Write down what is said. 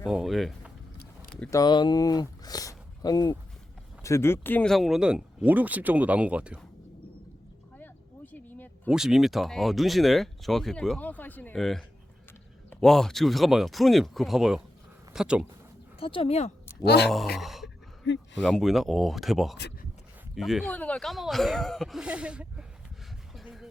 예. 일단 한 제 느낌상으로는 5, 60 정도 남은 것 같아요. 과연 52m. 52m. 아, 눈신에 정확했고요. 정확하시네요. 예. 와, 지금 잠깐만요. 프로님, 그거 봐봐요. 타점. 타점이요? 와. 여기 안 보이나? 오, 대박. 이게 보는 걸 까먹었네요.